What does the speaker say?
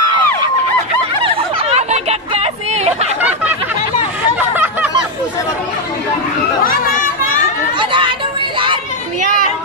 Oh my God, kasi! Ano, Willan? Kuya!